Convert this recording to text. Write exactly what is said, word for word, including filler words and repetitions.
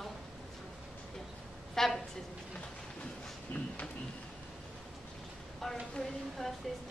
Yeah, fabric scissors. Our recording process.